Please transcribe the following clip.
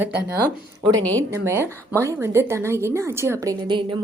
தனா. உடனே நம்ம மாயா வந்து தனா என்ன ஆச்சு அப்படின்னது, என்ன.